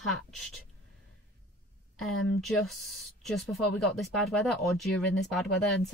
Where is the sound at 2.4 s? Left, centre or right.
Centre.